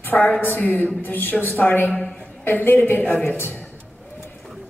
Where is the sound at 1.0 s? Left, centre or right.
Left.